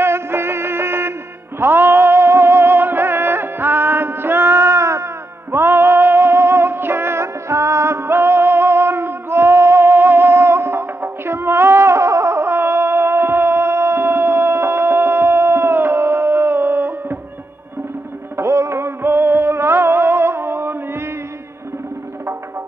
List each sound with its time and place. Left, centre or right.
0.0 s music: right
5.5 s music: right
18.3 s music: right